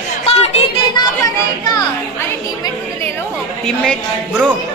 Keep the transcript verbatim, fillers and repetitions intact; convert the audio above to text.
Party देना पड़ेगा। अरे टीममेट को तो ले लो। Teammate bro.